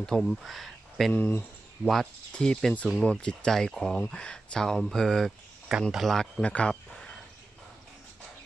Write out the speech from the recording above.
ธม เป็นวัดที่เป็นศูนย์รวมจิตใจของชาวอำเภอกันทรลักษ์นะครับ